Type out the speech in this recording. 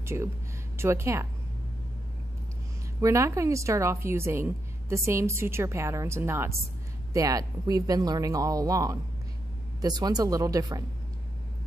Tube to a cat. We're not going to start off using the same suture patterns and knots that we've been learning all along. This one's a little different.